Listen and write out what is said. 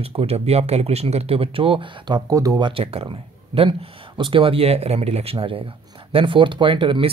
को जब भी आप कैलकुलेशन करते हो बच्चों तो आपको दो बार चेक करना है। डन। उसके बाद ये रेमेडियल एक्शन आ जाएगा। Then fourth point, miss.